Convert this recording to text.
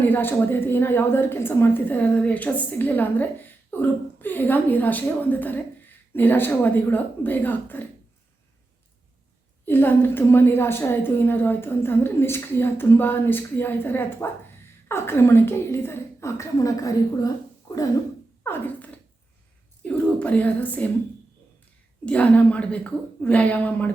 ನಿರಾಶಾವಾದಿ ಆಯಿತು. ಏನೋ ಯಾವ್ದಾದ್ರು ಕೆಲಸ ಮಾಡ್ತಿದ್ದಾರೆ, ಅದರ ಯಶಸ್ಸು ಸಿಗಲಿಲ್ಲ ಅಂದರೆ ಇವರು ಬೇಗ ನಿರಾಶೆ ಹೊಂದುತ್ತಾರೆ, ನಿರಾಶಾವಾದಿಗಳು ಬೇಗ ಆಗ್ತಾರೆ. ಇಲ್ಲಾಂದರೆ ತುಂಬ ನಿರಾಶೆ ಆಯಿತು, ಏನಾದ್ರು ಆಯಿತು ಅಂತಂದರೆ ನಿಷ್ಕ್ರಿಯ, ತುಂಬ ನಿಷ್ಕ್ರಿಯ ಆಯ್ತಾರೆ ಅಥವಾ ಆಕ್ರಮಣಕ್ಕೆ ಇಳಿತಾರೆ, ಆಕ್ರಮಣಕಾರಿಗಳು ಕೂಡ ಆಗಿರ್ತಾರೆ. ಇವರು ಪರಿಹಾರ ಸೇಮ್, ಧ್ಯಾನ ಮಾಡಬೇಕು, ವ್ಯಾಯಾಮ ಮಾಡಬೇಕು.